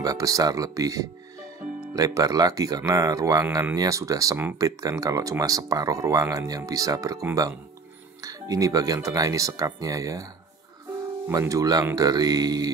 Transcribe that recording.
Besar, lebih lebar lagi karena ruangannya sudah sempit kan kalau cuma separuh ruangan yang bisa berkembang. Ini bagian tengah ini sekatnya ya, menjulang dari